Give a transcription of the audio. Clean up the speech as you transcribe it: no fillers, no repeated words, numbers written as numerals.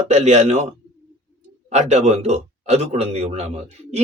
ಮತ್ತೆ ಅಲ್ಲಿ ಏನೋ ಅಡ್ಡ ಬಂದು ಅದು ಕೂಡ ನಿರ್ಮಾಣ. ಈ.